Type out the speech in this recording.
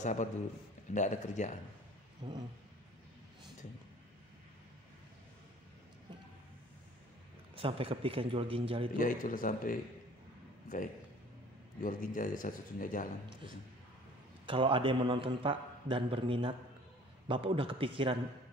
Sabar dulu, tidak ada kerjaan. Sampai kepikiran jual ginjal itu. Ya itulah sampai kayak jual ginjal ya satu-satunya jalan. Kalau ada yang menonton Pak dan berminat, Bapak udah kepikiran.